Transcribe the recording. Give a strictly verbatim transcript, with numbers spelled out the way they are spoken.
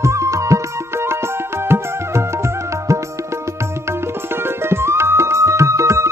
(no speech)